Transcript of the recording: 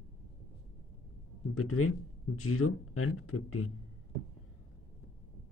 Between 0 and 50।